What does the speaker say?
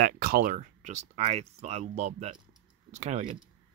That color, just I love that. It's kind of like a